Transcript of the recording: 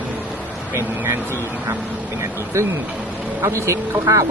เป็นงานจีนครับ เป็นงานจีน ซึ่งเท่าที่เช็คคร่าวๆ